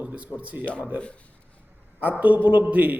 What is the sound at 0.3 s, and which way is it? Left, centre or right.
Speech, right.